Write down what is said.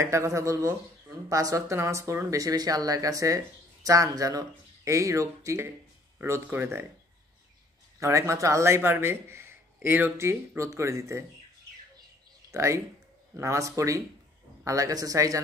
একটা কথা বলবো, 5 ওয়াক্ত নামাজ পড়ুন, বেশি বেশি আল্লাহর কাছে চান যেন এই রোগটি রোধ করে দেয়, কারণ একমাত্র আল্লাহই পারবে এই রোগটি রোধ করে দিতে। তাই নামাজ পড়ি, আল্লাহর কাছে চাই যেন।